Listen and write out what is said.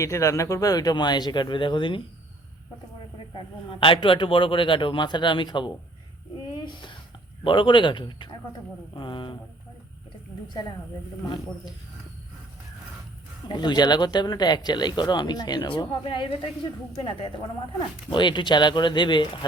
কেটে রান্না করবে আর ওইটা মা এসে কাটবে, দেখো দিনি। কত বড় করে কাটবো মাথা? আর একটু একটু বড় করে কাটো, মাথাটা আমি খাবো। ইস, বড় করে কাটো একটু। আর কত বড়? হ্যাঁ। বড় করে। এটা দু চালা হবে, এগুলো মা করবে। দু চালা করতে হবে না, এটা এক চালাই করো, আমি খেয়ে নেবো। না, কিচ্ছু হবে না, এর ভেতরে কিছু ঢুকবে না তো, এত বড় মাথা না। ওই একটু চালা করে দেবে।